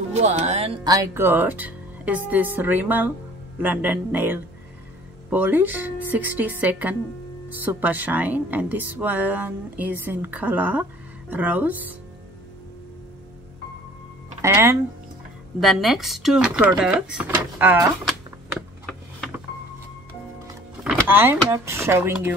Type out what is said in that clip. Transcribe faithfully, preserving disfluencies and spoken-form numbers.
One I got is this Rimmel London Nail Polish sixty second Super Shine, and this one is in color Rose. And the next two products are, I'm not showing you.